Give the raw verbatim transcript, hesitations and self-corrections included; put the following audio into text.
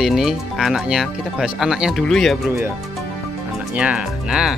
Ini anaknya, kita bahas anaknya dulu ya bro ya. Anaknya, nah.